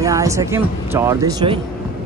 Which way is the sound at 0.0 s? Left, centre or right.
Centre.